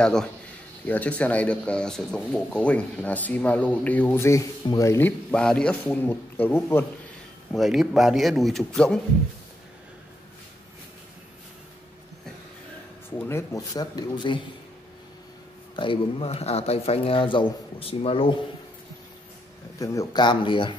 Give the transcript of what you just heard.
Rồi thì chiếc xe này được sử dụng bộ cấu hình là Shimano Deore 10 lít 3 đĩa full một group luôn, 10 lít 3 đĩa đùi trục rỗng, full hết một set Deore, tay bấm tay phanh dầu của Shimano, thương hiệu cam thì.